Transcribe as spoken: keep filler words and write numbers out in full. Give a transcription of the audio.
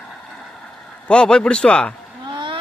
போ, போய் பிடிச்சிட்டு வா.